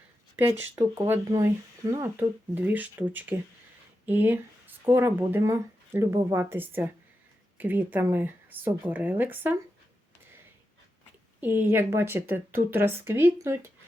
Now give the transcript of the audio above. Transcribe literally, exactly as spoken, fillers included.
п'ять штук в одній, ну а тут дві штучки. І скоро будемо любуватися квітами Соборелекса. І, як бачите, тут розквітнуть.